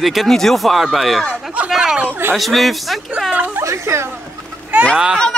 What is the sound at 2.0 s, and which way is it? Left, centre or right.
Speech, right.